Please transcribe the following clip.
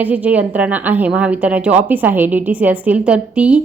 जे यंत्रणा आहे, महावितरणाचे ऑफिस आहे, DTC असतील तर ती.